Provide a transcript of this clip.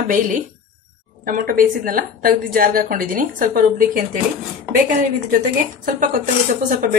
ಬೇಯಲಿ. Tomato ಬೇಯಿಸಿದ್ನಲ್ಲ, ತೆಗೆದು ಜಾರ್ಗೆ ಹಾಕೊಂಡಿದ್ದೀನಿ ಸ್ವಲ್ಪ ರುಬ್ಲಿಕ್ಕೆ ಅಂತೇಳಿ. ಬೇಕಂದ್ರೆ ಇದ್ರ ಜೊತೆಗೆ ಸ್ವಲ್ಪ ಕೊತ್ತಂಬರಿ ಸೊಪ್ಪು, ಸ್ವಲ್ಪ.